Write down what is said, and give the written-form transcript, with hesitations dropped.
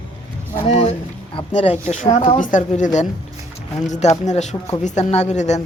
মানে আপনারা একটা সূক্ষ্ম বিচার করে দেন। এখন যদি আপনারা সূক্ষ্ম বিচার না করে দেন।